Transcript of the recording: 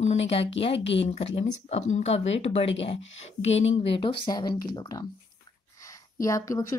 उन्होंने क्या किया है, गेन कर लिया, मीन्स अब उनका वेट बढ़ गया है, gaining weight of 7 kilogram. ये आपकी वर्कशीट।